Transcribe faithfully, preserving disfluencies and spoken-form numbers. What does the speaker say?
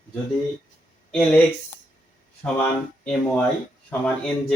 যদি L X সমান M Y সমান এন।